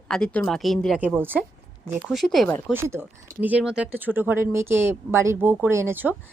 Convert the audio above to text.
আদিত্যর মাকে ইন্দিরাকে বলছে যে খুশি তো এবার, খুশি তো, নিজের মতো একটা ছোট ঘরের মেয়েকে বাড়ির বউ করে এনেছো।